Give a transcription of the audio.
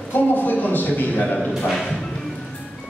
¿Cómo fue concebida la TUPAC?